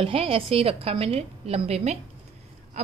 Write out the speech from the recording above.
है, ऐसे ही रखा मैंने लंबे में। अब।